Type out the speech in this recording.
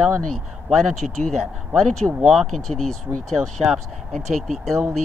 Felony. Why don't you do that? Why don't you walk into these retail shops and take the illegal